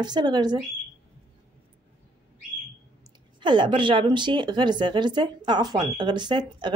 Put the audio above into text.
نفس الغرزة. هلأ برجع بمشي غرزة غرزة، عفوا غرزتين.